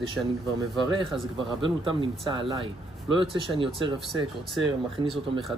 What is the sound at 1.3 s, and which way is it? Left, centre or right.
Speech, centre.